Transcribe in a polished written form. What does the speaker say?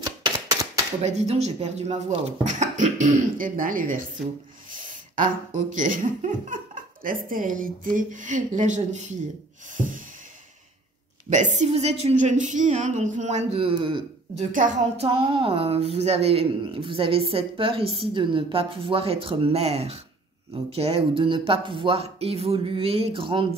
Oh bah dis donc, j'ai perdu ma voix. Oh. Eh ben, les Verseaux. Ah, ok. La stérilité, la jeune fille. Bah, si vous êtes une jeune fille, hein, donc moins de 40 ans, vous avez cette peur ici de ne pas pouvoir être mère, ok, ou de ne pas pouvoir évoluer, grandir.